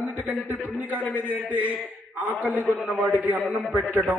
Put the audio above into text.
అన్నిటికంటే పుణ్యకార్యం ఏది అంటే ఆకలి కొన్న వాడికి అన్నం పెట్టడం.